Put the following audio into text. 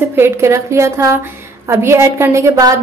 फेंट के रख लिया था। अब ये ऐड करने के बाद।